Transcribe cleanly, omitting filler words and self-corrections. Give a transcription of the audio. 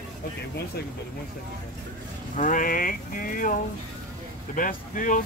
Okay, 1 second, buddy. 1 second, buddy. Great deals. The best deals.